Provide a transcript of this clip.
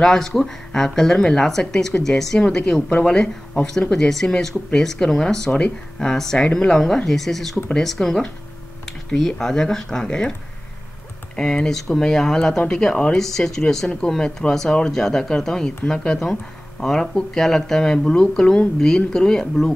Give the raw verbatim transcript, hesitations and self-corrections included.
इसको कलर में ला सकते हैं। इसको जैसे हम लोग देखिए ऊपर वाले ऑप्शन को जैसे मैं इसको प्रेस करूँगा ना, सॉरी साइड में लाऊंगा, जैसे जैसे इसको प्रेस करूँगा तो ये आ जाएगा। कहाँ गया यार, एंड इसको मैं यहाँ लाता हूँ, ठीक है। और इस सेचुरेशन को मैं थोड़ा सा और ज़्यादा करता हूँ, इतना करता हूँ। और आपको क्या लगता है मैं ब्लू करूँ, ग्रीन करूँ या ब्लू?